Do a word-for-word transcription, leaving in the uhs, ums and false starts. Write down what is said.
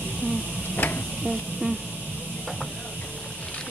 Mm. Mm. Mm.